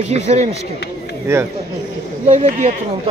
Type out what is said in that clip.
يشري مسكين. ياك. لا الا ديال.